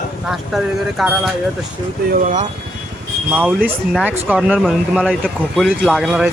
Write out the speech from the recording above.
नाश्ता वगैरे करायला येत असेल तर हे बघा, माऊली स्नॅक्स कॉर्नर म्हणून तुम्हाला इथं खोपोलीत लागणार आहे.